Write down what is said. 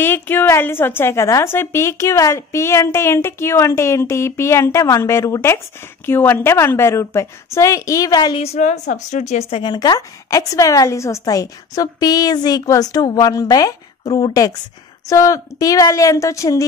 PQ values వచ్చాయి కదా. So PQ P అంటే ఏంటి, క్యూ అంటే ఏంటి? పీ అంటే 1 by root X, queue అంటే 1 by root pi. So ఈ వాల్యూస్లో సబ్స్టిట్యూట్ చేస్తే కనుక X why values వస్తాయి. So P is equals to 1 by root x. So P value ఎంత వచ్చింది?